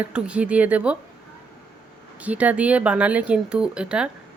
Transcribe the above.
একটু ঘি দিয়ে দেব। ঘিটা দিয়ে বানালে কিন্তু এটা।